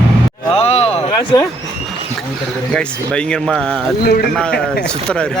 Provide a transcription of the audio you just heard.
Guys பயங்கரமா அண்ணா சுத்துறாரு.